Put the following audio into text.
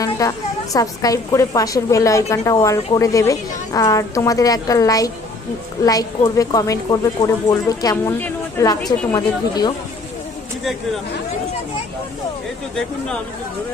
চ্যানেলটা সাবস্ক্রাইব করে পাশের বেল আইকনটা অল করে দেবে। আর তোমাদের একটা লাইক করবে, কমেন্ট করবে, করে বলবে কেমন লাগছে তোমাদের ভিডিও। এই তো দেখুন না, আমি।